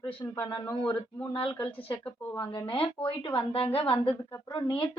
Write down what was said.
Operation பண்ணணும், ஒரு 3 நாள் கழித்து செக்கப் போவாங்கன்னு போயிட்டு வந்தாங்க. வந்ததுக்கப்புறம் நேற்று.